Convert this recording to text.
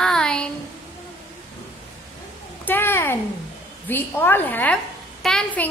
9, 10. We all have 10 fingers.